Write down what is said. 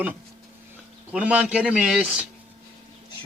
Konu mankenimiz.